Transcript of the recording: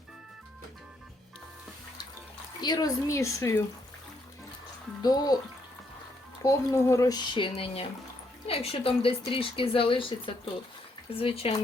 І розмішую до повного розчинення. Ну, якщо там десь трішки залишиться, то, звичайно.